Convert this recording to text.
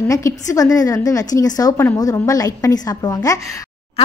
கிட்ஸுக்கு வந்து இதை வந்து வச்சு நீங்கள் சர்வ் பண்ணும்போது ரொம்ப லைக் பண்ணி சாப்பிடுவாங்க.